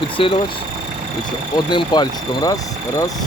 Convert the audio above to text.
Підсилювач. Дивіться, одним пальчиком. Раз, раз.